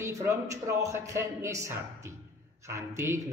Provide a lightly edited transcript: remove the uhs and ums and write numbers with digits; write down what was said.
Fremdsprachenkenntnis hätte, kämmt ich.